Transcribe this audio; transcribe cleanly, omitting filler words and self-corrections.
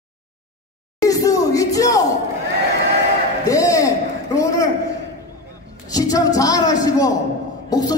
수 있죠? 네, 그럼 오늘 시청 잘 하시고 목소리.